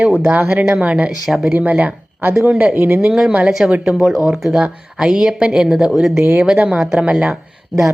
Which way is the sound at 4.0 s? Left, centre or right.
Centre.